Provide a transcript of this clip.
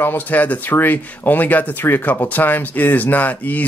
Almost had the 3, only got the 3 a couple times. It is not easy.